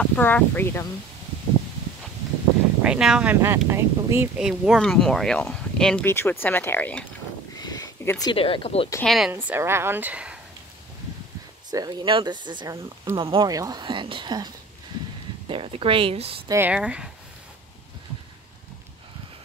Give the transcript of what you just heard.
For our freedom. Right now I'm at, I believe, a war memorial in Beechwood Cemetery. You can see there are a couple of cannons around. So you know this is a memorial, and there are the graves there.